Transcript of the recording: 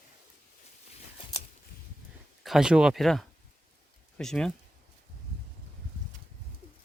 가시오가피라 보시면.